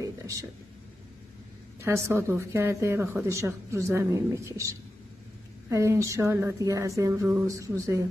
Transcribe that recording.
پیدا شده، تصادف کرده و خودش رو زمین می‌کشه. ولی انشالله دیگه از امروز روز.